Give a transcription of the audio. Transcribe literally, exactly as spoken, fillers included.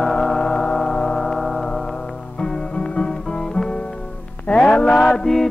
Ela de